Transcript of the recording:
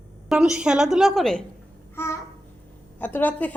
মানুষ খেলাধুলা করে? হ্যাঁ। এত রাত্রে।